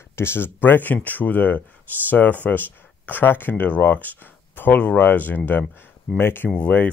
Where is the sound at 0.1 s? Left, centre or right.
Left.